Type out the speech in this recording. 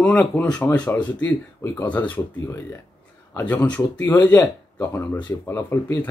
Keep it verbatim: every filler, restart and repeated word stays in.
কোনো না কোনো সময় সরস্বতীর ওই কথাটা সত্যি হয়ে যায়, আর যখন সত্যি হয়ে যায় তখন আমরা সে ফলাফল পেয়ে থাকি।